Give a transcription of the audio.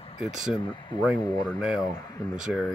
It's in rainwater now in this area.